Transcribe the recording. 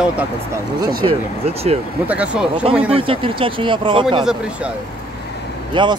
Вот так вот стану. Ну В чем зачем? Проблема? Зачем? Ну так а что? Что мне Потом вы будете нельзя? Кричать, что я Что мне провокатор. Запрещают? Я вас